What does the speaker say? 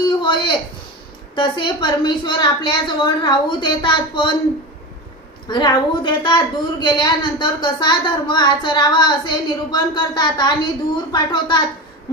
होय. तसे परमेश्वर आपल्याजवळ राहू देतात, पण राहू देतात. दूर गेल्यानंतर कसा धर्म आचरावा असे निरूपण करतात आणि दूर पाठवतात.